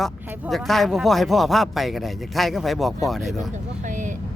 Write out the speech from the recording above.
ให้พ่อ อยากถ่ายบ่พ่อให้พ่อพาไปก็ได้อยากถ่ายก็ไผบอกพ่อได้ตัว เพิ่นก็บ่ค่อย